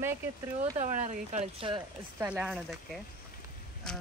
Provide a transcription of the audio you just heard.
അമ്മയൊക്കെ എത്രയോ തവണ ഇറങ്ങി കളിച്ച സ്ഥലമാണിതൊക്കെ.